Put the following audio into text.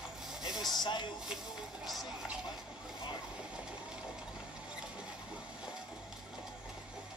Ever sailed the northern seas, mate?